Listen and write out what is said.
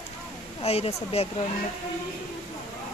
आइरहेछ ब्याकग्राउन्डमा।